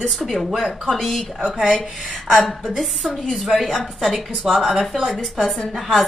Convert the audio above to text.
This could be a work colleague, okay? But this is somebody who's very empathetic as well, and I feel like this person has